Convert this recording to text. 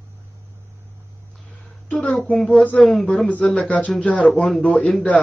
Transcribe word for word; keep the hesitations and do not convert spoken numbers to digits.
To daga Kumbotsan bari mu tsallaka can jihar Ondo, inda.